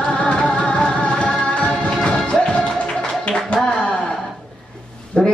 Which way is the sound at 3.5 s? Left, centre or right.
Left.